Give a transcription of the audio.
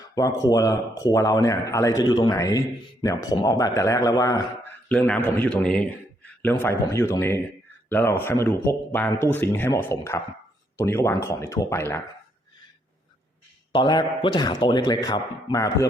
ว่าครัวเราเนี่ยอะไรจะอยู่ตรงไหนเนี่ยผมออกแบบแต่แรกแล้วว่าเรื่องน้ำผมให้อยู่ตรงนี้ เรื่องไฟผมให้อยู่ตรงนี้ แล้วเราค่อยมาดูพวกบานตู้ซิงค์ให้เหมาะสมครับ ตรงนี้ก็วางของในทั่วไปแล้ว ตอนแรกก็จะหาโต๊ะเล็กๆครับ มาเพื่อ